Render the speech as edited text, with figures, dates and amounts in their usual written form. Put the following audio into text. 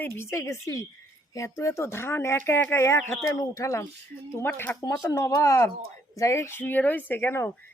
ভিজে গেছি, এত এত ধান একা একা এক হাতে আমি উঠালাম। তোমার ঠাকুমা তো নবাব, যাই শুয়ে রয়েছে কেন?